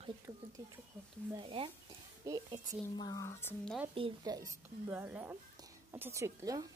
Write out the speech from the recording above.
Kayıt diye çok korktum böyle. Bir eteğim var altında, bir de üstüm böyle. Atatürklü.